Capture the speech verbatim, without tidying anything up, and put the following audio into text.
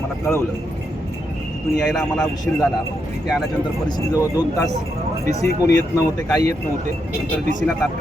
मला कळवलं. तिथून यायला आम्हाला उशीर झाला. इथे आल्याच्यानंतर परिस्थिती जवळ दोन तास डी सी कोणी येत नव्हते, काही येत नव्हते. नंतर डी सीना तात्काळ.